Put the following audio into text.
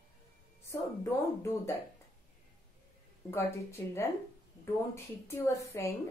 So don't do that. Got it, children? Don't hit your friend.